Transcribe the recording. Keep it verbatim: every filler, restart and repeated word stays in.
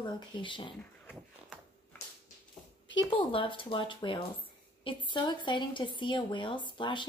Location. People love to watch whales. It's so exciting to see a whale splashing.